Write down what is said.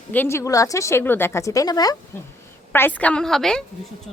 গেঞ্জিগুলো আছে সেগুলো দেখাচ্ছি, তাই না ভাইয়া? প্রাইস কেমন হবে?